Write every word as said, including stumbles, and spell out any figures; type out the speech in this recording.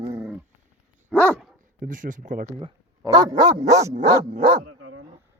Ne düşünüyorsun bu konu hakkında? Abi.